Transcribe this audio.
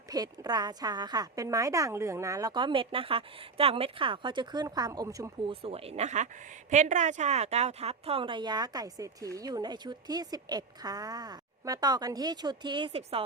เพชรราชาค่ะ เป็นไม้ด่างเหลืองนะ แล้วก็เม็ดนะคะ จากเม็ดขาวเขาจะขึ้นความอมชมพูสวยนะคะ เพชรราชา9ทับทองระยะไก่เศรษฐีอยู่ในชุดที่ 11 ค่ะ มาต่อกันที่ชุดที่